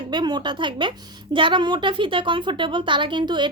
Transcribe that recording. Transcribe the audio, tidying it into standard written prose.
মোটা থাকবে। যারা মোটা ফিতা কমফোর্টেবল তারা কিন্তু।